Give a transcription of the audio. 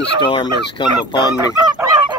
Storm has come upon me.